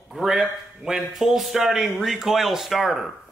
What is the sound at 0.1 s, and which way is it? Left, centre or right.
A man's voice, centre.